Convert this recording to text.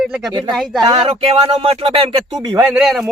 એટલે ગભીર નાહી જાય. તારો કહેવાનો મતલબ એમ કે તું બીવાય ને રે ને.